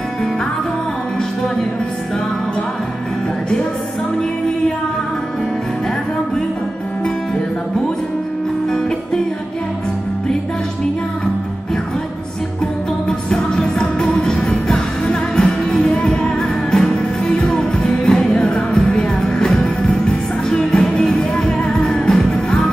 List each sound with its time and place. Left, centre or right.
13.3 s music: centre